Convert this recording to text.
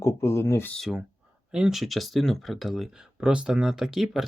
Купили не всю, а іншу частину продали. Просто на такій.